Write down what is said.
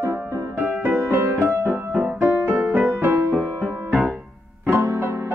(no speech)